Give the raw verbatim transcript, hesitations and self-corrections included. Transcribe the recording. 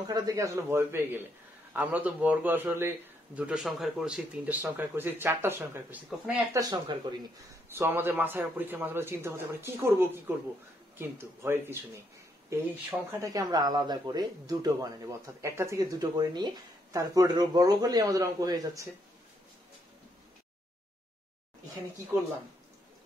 সংখ্যাটা দেখে আসলে ভয় পেয়ে গেলে। আমরা তো বর্গ আসলে দুটো সংখ্যার করেছি, তিনটে সংখ্যার করেছি, চারটা সংখ্যার করেছি, কখনো একটা সংখ্যার করিনি। সো আমাদের মাথায় পরীক্ষার মাঝে মাঝে চিন্তা হতে পারে কি করব কি করব, কিন্তু ভয়ের কিছু নেই। এই সংখ্যাটাকে আমরা আলাদা করে দুটো বানিয়ে নেবো, অর্থাৎ একটা থেকে দুটো করে নিয়ে তারপর বর্গ করলেই আমাদের অঙ্ক হয়ে যাচ্ছে। এখানে কি করলাম?